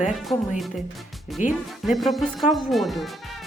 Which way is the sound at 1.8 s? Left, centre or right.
Centre.